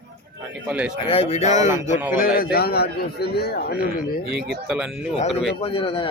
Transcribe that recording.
అన్ని పళ్ళు వేసినాయి. కావాలనుకున్న వాళ్ళైతే ఈ గిత్తలన్నీ ఒకరివే.